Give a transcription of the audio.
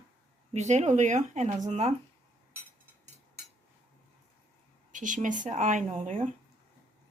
Güzel oluyor. En azından pişmesi aynı oluyor.